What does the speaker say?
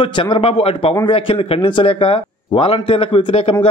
చంద్రబాబు అటు పవన్ వ్యాఖ్యల్ని ఖండించలేక వాలంటీర్లకు వ్యతిరేకంగా